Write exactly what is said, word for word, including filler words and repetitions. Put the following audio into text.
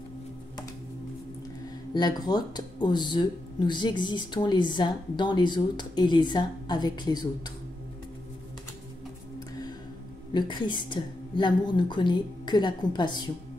La grotte aux œufs, nous existons les uns dans les autres et les uns avec les autres. Le Christ, l'amour ne connaît que la compassion.